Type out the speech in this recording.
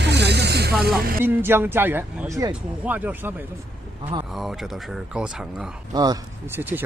动员就进山了，滨江家园，谢谢。土话叫300洞。啊，然后这都是高层啊，这些。